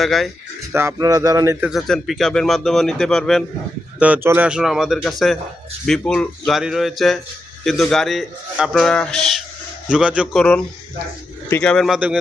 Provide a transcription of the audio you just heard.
জায়গায়। তা আপনারা যারা নিতে চাচ্ছেন পিক আপের মাধ্যমে নিতে পারবেন। তো চলে আসুন আমাদের কাছে, বিপুল গাড়ি রয়েছে, কিন্তু গাড়ি আপনারা যোগাযোগ করুন পিক আপের মাধ্যমে।